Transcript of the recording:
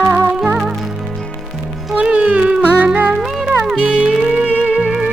உன் மனமிரங்கி.